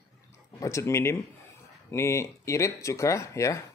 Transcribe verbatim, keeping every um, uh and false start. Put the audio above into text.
Budget minim. Ini irit juga ya.